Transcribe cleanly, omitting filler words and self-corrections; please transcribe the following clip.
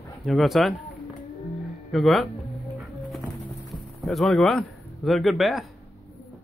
You wanna go outside? You wanna go out? You guys wanna go out? Was that a good bath?